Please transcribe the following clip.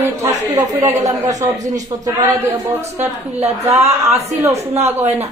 ঠাস করে ফুরা গেলাম গা, সব জিনিসপত্র পাড়া দিয়ে বক্স কাট খুললা যা আসিল সোনা গয়না।